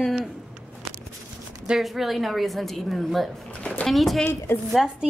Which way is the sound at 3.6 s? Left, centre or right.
Left.